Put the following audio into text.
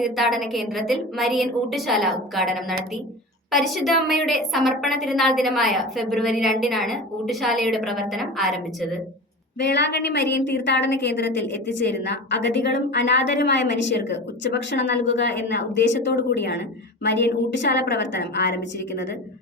തീർത്ഥാടന കേന്ദ്രത്തിൽ മരിയൻ ഊട്ടുശാല ഉദ്ഘാടനം നടത്തി. പരിശുദ്ധ അമ്മയുടെ സമർപ്പണ തിരുനാൾ ദിനമായ ഫെബ്രുവരി 2-നാണ് ഊട്ടുശാലയുടെ പ്രവർത്തനം ആരംഭിച്ചത്. വേളാങ്കണ്ണി മരിയൻ തീർത്ഥാടന കേന്ദ്രത്തിൽ എത്തിച്ചേരുന്ന അഗതികളും അനാഥരുമായ മനുഷ്യർക്ക് ഉച്ചഭക്ഷണം നൽകുക എന്ന ഉദ്ദേശത്തോടു കൂടിയാണ് മരിയൻ ഊട്ടുശാല പ്രവർത്തനം ആരംഭിച്ചിരിക്കുന്നത്.